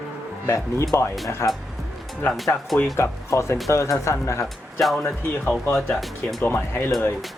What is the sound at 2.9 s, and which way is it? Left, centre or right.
Speech, left.